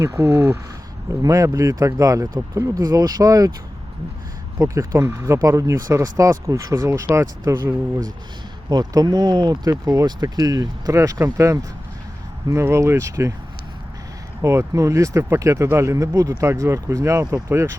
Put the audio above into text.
Меблі і так далі. Тобто люди залишають, поки хто за пару днів все розтаскують, що залишається, те вже вивозять. От, тому, типу, ось такий треш-контент невеличкий. От, ну, лізти в пакети далі не буду, так зверху зняв. Тобто, якщо